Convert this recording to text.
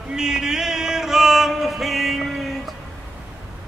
Mit ihrem Kind.